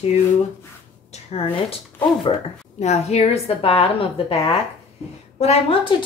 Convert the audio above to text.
To turn it over. Now here's the bottom of the back. What I want to